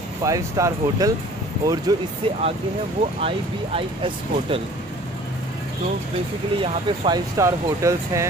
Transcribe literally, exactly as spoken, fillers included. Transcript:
Five star hotel, और जो इससे आगे है वो I B I S hotel. तो बेसिकली यहाँ पे five star hotels हैं।